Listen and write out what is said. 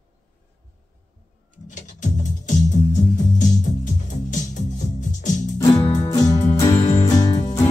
(no speech)